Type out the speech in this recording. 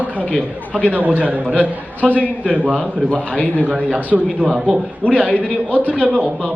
명확하게 확인하고자 하는 것은 선생님들과 그리고 아이들 간의 약속이기도 하고 우리 아이들이 어떻게 하면 엄마.